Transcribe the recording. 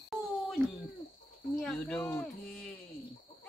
Ôi, nhiều đồ thế.